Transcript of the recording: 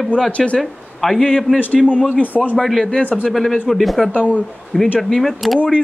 पूरा अच्छे से। आइए ये अपने स्टीम मोमोज की फर्स्ट बाइट लेते हैं। सबसे पहले मैं इसको डिप करता हूँ ग्रीन चटनी में, थोड़ी।